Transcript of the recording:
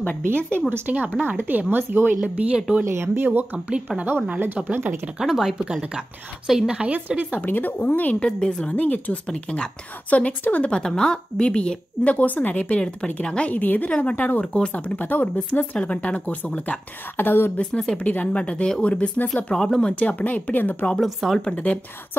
But BSc முடிச்சிட்டிங்க அப்படின்னா அடுத்து எம்எஸ்சியோ இல்லை பிஎட்டோ இல்லை எம்பிஏஓ கம்ப்ளீட் பண்ணாதான் ஒரு நல்ல ஜாப்லாம் கிடைக்கிறதுக்கான வாய்ப்புகள் இருக்கா. ஸோ இந்த ஹையர் ஸ்டடீஸ் அப்படிங்கிறது உங்கள் இன்ட்ரெஸ்ட் பேஸில் வந்து இங்கே சூஸ் பண்ணிக்கோங்க. ஸோ நெக்ஸ்ட் வந்து பார்த்தோம்னா பிபிஏ. இந்த கோர்ஸும் நிறைய பேர் எடுத்து படிக்கிறாங்க. இது எது ரெலவெண்ட்டான ஒரு கோர்ஸ் அப்படின்னு பார்த்தா ஒரு பிஸ்னஸ் ரெலவெண்ட்டான கோர்ஸ் உங்களுக்கு. அதாவது ஒரு பிஸ்னஸ் எப்படி ரன் பண்ணுறது, ஒரு பிஸ்னஸில் ப்ராப்ளம் வந்துச்சு அப்படின்னா எப்படி அந்த ப்ராப்ளம் சால்வ் பண்ணுறது. ஸோ